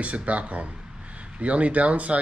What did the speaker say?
Place it back on. The only downside